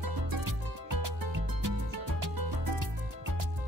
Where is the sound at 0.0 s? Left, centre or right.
Right.